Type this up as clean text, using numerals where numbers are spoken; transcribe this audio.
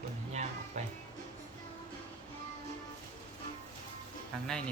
ย่างออกไป ข้างในนี่